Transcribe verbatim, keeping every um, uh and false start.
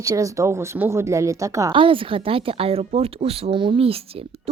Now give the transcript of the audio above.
Через довгу смугу для літака. Але згадайте аеропорт у своєму місті.